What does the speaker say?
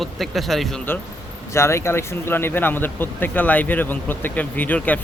প্রত্যেকটা শাড়ি সুন্দর। যারাই কালেকশনগুলো নেবেন, আমাদের প্রত্যেকটা লাইভের এবং প্রত্যেকটা ভিডিওর ক্যাপশন।